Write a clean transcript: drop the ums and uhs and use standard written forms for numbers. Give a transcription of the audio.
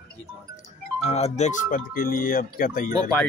जीत मानते हैं। अध्यक्ष पद के लिए अब क्या तैयारी?